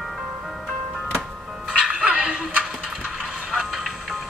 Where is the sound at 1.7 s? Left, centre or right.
Right; by 4.2 s centre.